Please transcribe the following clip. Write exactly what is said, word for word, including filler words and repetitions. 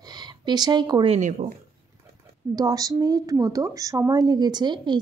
পেশাই করে নেব। দশ মিনিট মতো সময় লেগেছে এই।